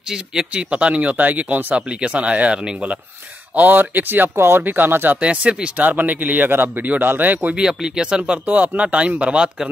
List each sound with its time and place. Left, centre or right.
0.1 s speech: centre; by 5.2 s right
5.2 s speech: centre
7.5 s speech: centre